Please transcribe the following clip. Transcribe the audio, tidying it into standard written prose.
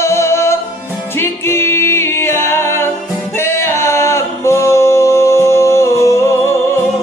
Chiquilla, te amo.